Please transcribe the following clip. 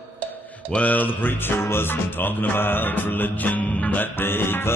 Well, the preacher wasn't talking about religion that day.